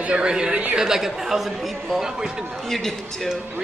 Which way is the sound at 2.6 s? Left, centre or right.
Centre.